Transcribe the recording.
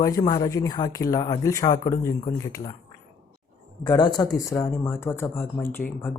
शिवाजी महाराजांनी हा किल्ला आदिलशहाकडून जिंकून घेतला. गडाचा तिसरा आणि महत्त्वाचा भाग म्हणजे.